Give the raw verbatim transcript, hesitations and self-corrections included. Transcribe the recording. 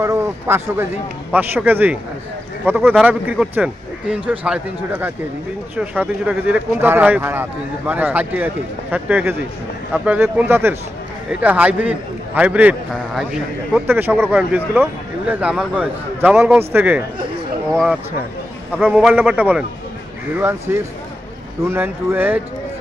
পাঁচশো কেজি। পাঁচশো কেজি। কত করে ধারা বিক্রি করছেন? তিনশো সাড়ে তিনশো টাকা কেজি। তিনশো সাড়ে তিনশো টাকা কেজি। এটা কোন জাতের? হাই ভাড়া ভাড়া তিনশো, মানে হ্যাঁ। ষাট টাকা কেজি। ষাট টাকা কেজি। আপনার যে কোন জাতের? এটা হাইব্রিড। হাইব্রিড। হ্যাঁ, হাইব্রিড। কোথেকে সংগ্রহ করেন বীজগুলো? এগুলো জামালগঞ্জ। জামালগঞ্জ থেকে। ও আচ্ছা, আপনার মোবাইল নাম্বারটা বলেন। Zero one six two nine two eight.